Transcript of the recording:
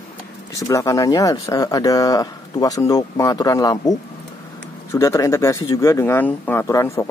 Di sebelah kanannya ada tuas untuk pengaturan lampu. Sudah terintegrasi juga dengan pengaturan fog.